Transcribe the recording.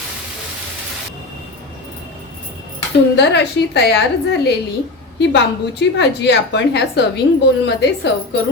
सुंदर अशी तयार झालेली ही बांबूची भाजी आपण ह्या सर्विंग बोलमध्ये सर्व करून.